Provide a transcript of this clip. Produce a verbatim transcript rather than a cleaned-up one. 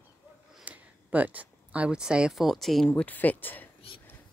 But I would say a fourteen would fit.